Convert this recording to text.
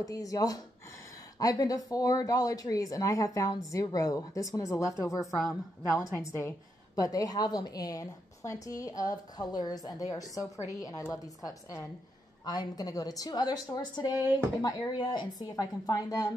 With these, y'all. I've been to 4 Dollar Trees and I have found 0. This one is a leftover from Valentine's Day, but they have them in plenty of colors and they are so pretty, and I love these cups. And I'm going to go to 2 other stores today in my area and see if I can find them.